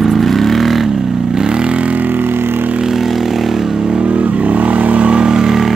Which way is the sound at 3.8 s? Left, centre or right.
Right.